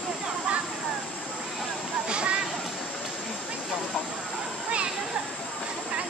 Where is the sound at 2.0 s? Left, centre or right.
Right.